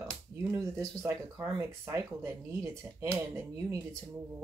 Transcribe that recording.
You knew that this was like a karmic cycle that needed to end and you needed to move away.